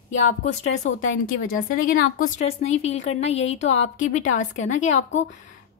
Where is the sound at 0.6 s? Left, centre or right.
Left.